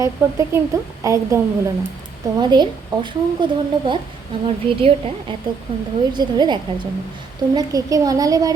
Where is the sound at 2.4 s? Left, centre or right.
Centre.